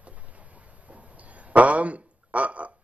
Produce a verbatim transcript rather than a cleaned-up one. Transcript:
Um, I,